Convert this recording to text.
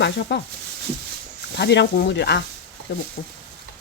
마셔봐. 밥이랑 국물이랑, 아, 이거 먹고.